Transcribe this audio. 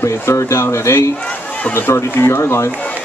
Third down and 8 from the 32-yard line.